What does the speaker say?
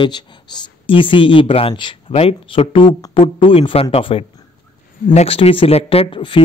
ECE branch, right? So put 2 in front of it. Next we selected